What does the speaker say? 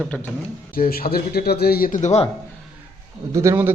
জন্য যে সাজের পিঠেটা যে ইয়েতে দেওয়া দুধের মধ্যে।